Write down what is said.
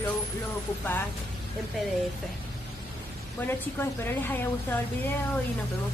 Los ocupas en PDF. Bueno, chicos, espero les haya gustado el video y nos vemos.